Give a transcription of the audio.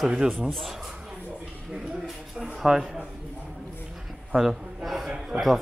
Biliyorsunuz. Hi. Hello. Fotoğraf.